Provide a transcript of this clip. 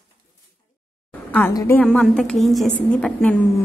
already అమ్మ అంతా clean చేసింది, బట్ నేను